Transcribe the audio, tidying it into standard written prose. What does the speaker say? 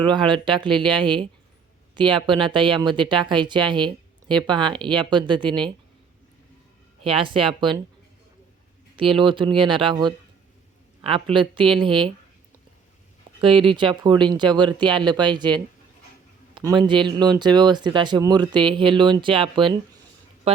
हळद टाकलेली आहे, ती आपण आता यामध्ये टाकायची आहे. हे पहा, या पद्धतीने हे असे आपण तेल ओतून घेणार आहोत. आपलं तेल हे कैरीच्या फोडींच्या वरती आलं पाहिजे, म्हणजे लोणचं व्यवस्थित असे मुरते. हे लोणचे आपण.